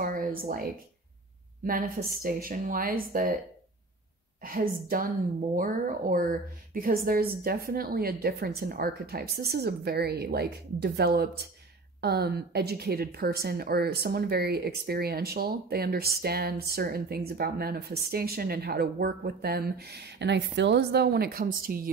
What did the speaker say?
Far as like manifestation wise, that has done more, or because there's definitely a difference in archetypes. This is a very like developed, educated person or someone very experiential. They understand certain things about manifestation and how to work with them. And I feel as though when it comes to you,